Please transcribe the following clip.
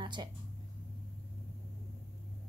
That's it.